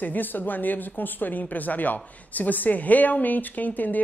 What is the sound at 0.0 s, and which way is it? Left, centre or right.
A woman's voice, left.